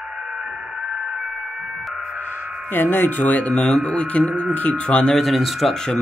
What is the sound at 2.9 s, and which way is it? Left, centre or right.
Speech, left.